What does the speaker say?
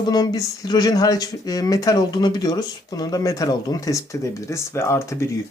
Bunun biz hidrojen hariç metal olduğunu biliyoruz. Bunun da metal olduğunu tespit edebiliriz ve artı bir yük.